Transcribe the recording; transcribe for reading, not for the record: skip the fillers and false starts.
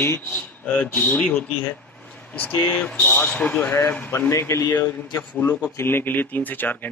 ज़रूरी होती है। इसके फ्लावर्स को जो है बनने के लिए और इनके फूलों को खिलने के लिए 3 से 4 घंटे।